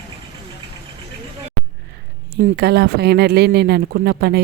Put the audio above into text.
ఇంకా అలా ఫైనల్లీ నేను అనుకున్న పని.